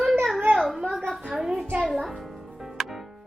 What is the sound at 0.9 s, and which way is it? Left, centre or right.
Speech, centre.